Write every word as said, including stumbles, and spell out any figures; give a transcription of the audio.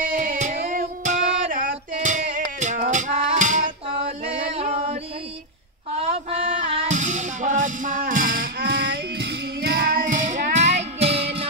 ওপৰতে ৰভাতলে হৰি সভাধি পদ্মা আই। ৰাজ্ঞে।